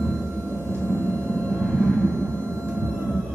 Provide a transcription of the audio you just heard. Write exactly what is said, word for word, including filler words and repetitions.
(no speech)